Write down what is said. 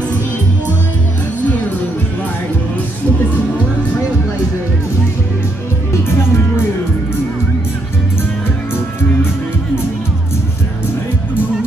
61 years, right, with the Sonora Trailblazers. Coming through.